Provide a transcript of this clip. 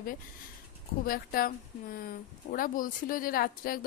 খুব একটা। ওরা বলছিল যে রাত্রে একদম।